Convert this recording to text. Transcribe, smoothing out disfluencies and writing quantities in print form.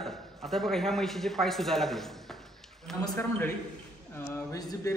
आता बघा, ह्या म्हशीचे पाय सुजायला लागले. नमस्कार मंडळी, विजदीप डेअरी.